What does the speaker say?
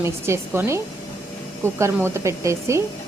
Mix చేసుకొని cooker మూత పెట్టేసి.